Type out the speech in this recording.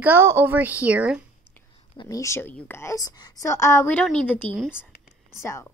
Go over here. Let me show you guys. So we don't need the themes. So